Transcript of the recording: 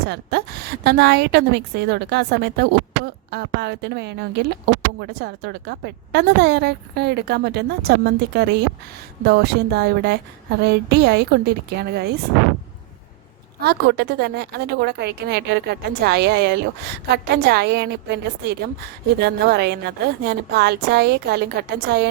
ചേർത്ത് നന്നായിട്ടൊന്ന് മിക്സ് ചെയ്ത് കൊടുക്കുക. ആ സമയത്ത് ഉപ്പ് പാകത്തിന് വേണമെങ്കിൽ ഉപ്പും കൂടെ ചേർത്ത് കൊടുക്കുക. പെട്ടെന്ന് തയ്യാറാക്കി എടുക്കാൻ പറ്റുന്ന ചമ്മന്തിക്കറിയും ദോശയും ദാ ഇവിടെ റെഡിയായി കൊണ്ടിരിക്കുകയാണ് ഗൈസ്. ആ കൂട്ടത്തിൽ തന്നെ അതിന്റെ കൂടെ കഴിക്കാനായിട്ട് ഒരു കട്ടൻ ചായ ആയാലോ. കട്ടൻ ചായയാണ് ഇപ്പോൾ എന്റെ സ്ഥിരം ഇതെന്ന് പറയുന്നത്. ഞാൻ പാൽ ചായയെക്കാളും കട്ടൻ ചായയാണ്.